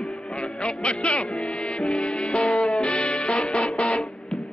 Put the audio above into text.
I'll help myself.